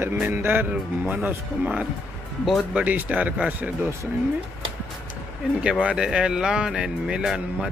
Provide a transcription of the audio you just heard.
धर्मेंद्र, मनोज कुमार, बहुत बड़ी star cast है दोस्तों इनमें। इनके बाद ऐलान एंड मिलन।